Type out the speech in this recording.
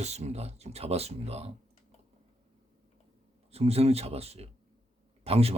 습니다. 지금 잡았습니다. 승세는 잡았어요. 방심.